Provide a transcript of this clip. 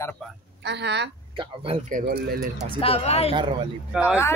Carpa. Ajá. Cabal quedó el pasito al carro, vale. Cabal.